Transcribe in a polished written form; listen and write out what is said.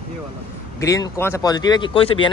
ये वाला। ग्रीन कौन सा पॉजिटिव है कि कोई से भी है?